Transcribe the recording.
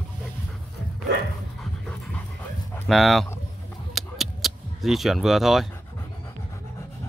Nào, di chuyển vừa thôi.